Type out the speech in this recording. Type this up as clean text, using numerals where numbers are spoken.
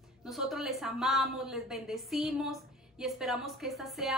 Nosotros les amamos, les bendecimos y esperamos que esta sea